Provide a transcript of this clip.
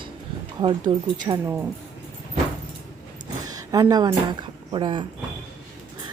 ঘরদোর গুছানো, রান্নাবান্না করা।